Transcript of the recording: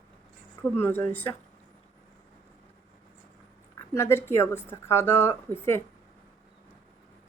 খুব মজা হয়েছে। আপনাদের কি অবস্থা, খাওয়া দাওয়া হয়েছে?